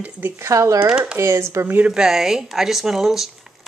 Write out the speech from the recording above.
The color is Bermuda Bay. I just went a little.